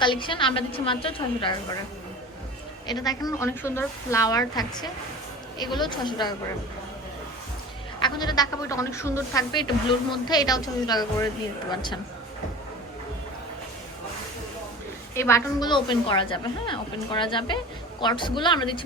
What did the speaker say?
Collection আমরা দিচ্ছি মাত্র 600 টাকা করে। এটা দেখেন, অনেক সুন্দর ফ্লাওয়ার থাকছে, এগুলো 600 টাকা করে। এখন যেটা দেখাবো এটা অনেক সুন্দর থাকবে, এটা ব্লুর মধ্যে, এটাও 600 টাকা করে নিয়ে নিতে পারছেন। এই বাটনগুলো ওপেন করা যাবে, হ্যাঁ, ওপেন করা যাবে। কটসগুলো আমরা দিচ্ছি।